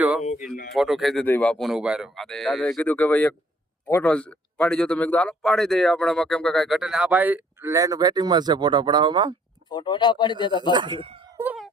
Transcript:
Photo ખેંચી દઈ બાપુને ઉભા રહ્યો. દાદાએ કીધું કે ભાઈ, એક ફોટો પાડી જો. તો મેં કીધું, હાલો પાડી દઈએ આપણામાં, કેમ કે કઈ ઘટે નહીં. આ ભાઈ લાઈન બેટિંગમાં છે ફોટો પડાવવામાં. ફોટો ના પાડી દેતા બાપુ.